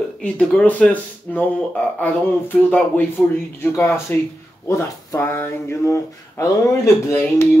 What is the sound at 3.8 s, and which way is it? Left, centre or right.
Speech, left.